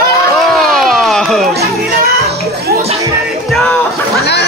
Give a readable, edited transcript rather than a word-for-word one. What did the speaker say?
Oh!